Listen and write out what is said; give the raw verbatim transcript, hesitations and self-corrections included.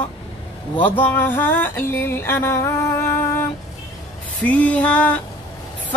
وضعها للأنام فيها.